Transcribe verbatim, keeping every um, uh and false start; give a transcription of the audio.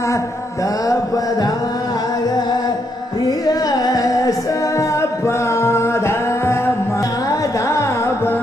The ಪ the ಗ ರಿ ಸ ಪ ದ ಮ ದ.